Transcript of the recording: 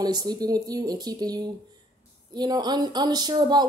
Only sleeping with you and keeping you, you know, unsure about